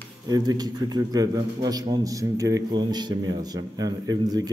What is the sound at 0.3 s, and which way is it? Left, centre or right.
A man's voice, centre.